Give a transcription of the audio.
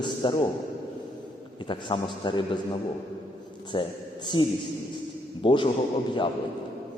Старого. І так само старе без нового. Це цілісність Божого об'явлення.